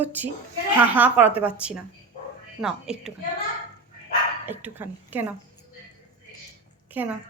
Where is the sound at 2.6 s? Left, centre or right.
Centre.